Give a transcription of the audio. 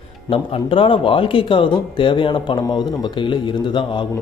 நம் அன்றாட வாழ்க்கைக்காவதும் தேவையான பணமாவது நம்ம கையில் இருந்து தான் ஆகணும்.